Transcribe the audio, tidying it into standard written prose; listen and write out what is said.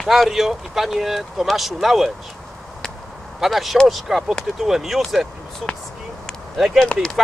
Dario i panie Tomaszu Nałęcz. Pana książka pod tytułem Józef Piłsudski, Legendy i